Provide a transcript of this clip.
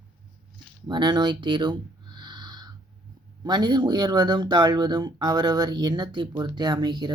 மனநோய் தீரும். மனிதன் உயர்வதும் தாழ்வதும் அவரவர் எண்ணத்தை பொறுத்தே அமைகிறது.